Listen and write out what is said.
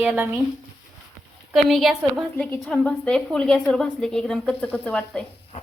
याला मी कमी गॅसवर भाजले की छान भाजतंय, फुल गॅसवर भाजले की एकदम कच्चं कच्चं वाटतंय.